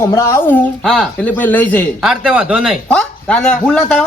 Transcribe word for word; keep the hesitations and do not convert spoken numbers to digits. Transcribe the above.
હમણાં આવું હું. હા. એટલે પછી લઈ જઈએ. હાર તે વાંધો નહીં. હા. તાને. ભૂલ ના થાય.